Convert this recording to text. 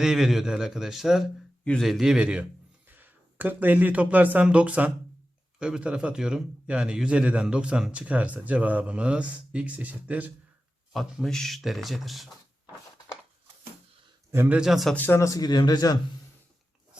Neyi veriyor değerli arkadaşlar? 150'yi veriyor. 40 ile 50'yi toplarsam 90. Öbür tarafa atıyorum. Yani 150'den 90 çıkarsa cevabımız x eşittir 60 derecedir. Emrecan, satışlar nasıl gidiyor Emrecan?